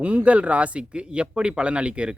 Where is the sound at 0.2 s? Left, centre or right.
Right.